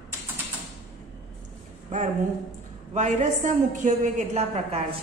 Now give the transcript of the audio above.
12મું, વાયરસના મુખ્યત્વે કેટલા પ્રકાર છે?